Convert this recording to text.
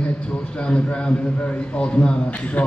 Head torch down the ground in a very odd manner to try.